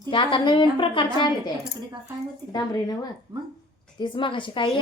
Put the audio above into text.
ते आता नवीन प्रकारचे आले ते. फटकडी का काय होते? डांबरी नव. मग? तीच मगाशी काय.